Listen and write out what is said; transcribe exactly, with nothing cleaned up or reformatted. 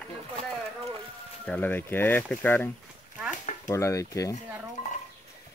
Cola de garrobo. ¿Cola de qué este, Karen? ¿Ah? ¿Cola de qué? De garrobo.